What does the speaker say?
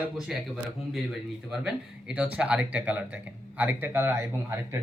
বসে একেবারে home delivery নিতে পারবেন। এটা হচ্ছে আরেকটা কালার দেখেন, আরেকটা কালার এবং আরেকটা।